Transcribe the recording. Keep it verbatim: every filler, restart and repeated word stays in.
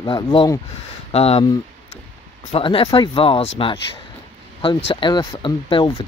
That long um, for an F A Vase match, home to Erith and Belvedere.